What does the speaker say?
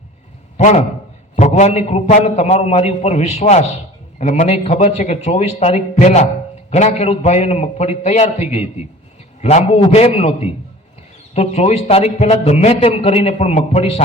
પણ ભગવાનની કૃપાને તમારો મારી ઉપર વિશ્વાસ, અને મને ખબર છે કે 24 તારીખ પહેલાં ઘણા ખેડૂત ભાઈઓને મગફળી તૈયાર થઈ ગઈ હતી, લાંબુ ઊભે એમ નહોતી. તો 24 તારીખ પહેલાં ગમે તેમ કરીને પણ મગફળી.